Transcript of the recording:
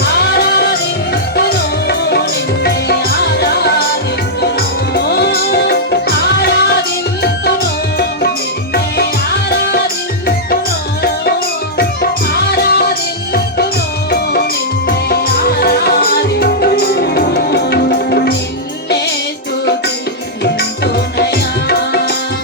ఆరాధింతును నిన్నే ఆరాధింతును, ఆరాధింతును నిన్నే ఆరాధింతును, ఆరాధింతును నిన్నే ఆరాధింతును, నిన్నే స్తుతింతునయా.